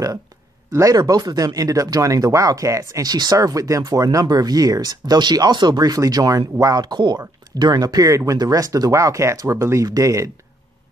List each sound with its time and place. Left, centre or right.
0.7 s speech: right